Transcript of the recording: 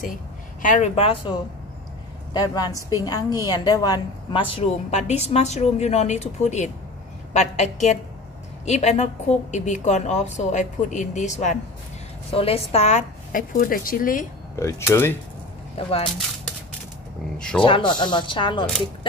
See, hairy basil, that one spring onion, that one mushroom. But this mushroom you don't need to put it. But I get, if I not cook, it be gone off, so I put in this one. So let's start. I put the chili. Okay, chili. The one. And shallots. Shallot, a lot shallot.